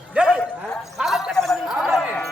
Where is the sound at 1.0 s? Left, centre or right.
Centre.